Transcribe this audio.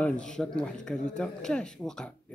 جاتنا واحد الكارثة. قلت لها اش وقع؟